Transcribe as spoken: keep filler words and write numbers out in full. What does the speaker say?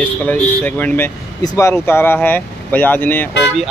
Best colour इस segment में इस बार उतारा है बजाज ने, वो भी।